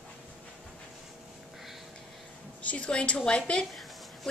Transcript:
She's going to wipe it.